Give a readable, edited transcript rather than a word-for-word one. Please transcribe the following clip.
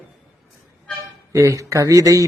கவிதை.